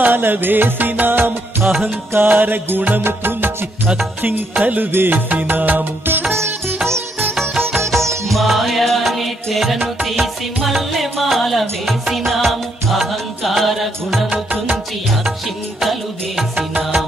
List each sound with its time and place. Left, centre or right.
0.0 s music: right
4.6 s music: right
4.9 s music: right
8.3 s music: centre
15.8 s music: centre